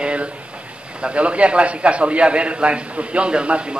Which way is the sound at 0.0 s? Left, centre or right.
Right.